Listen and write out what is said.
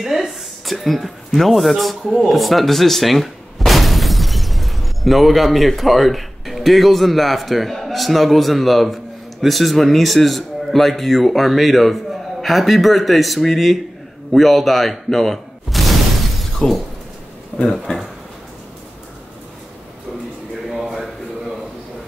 This? No, that's so cool. That's not. Does it sing? Noah got me a card. Giggles and laughter, snuggles and love. This is what nieces like you are made of. Happy birthday, sweetie. We all die, Noah. It's cool. Look at that thing.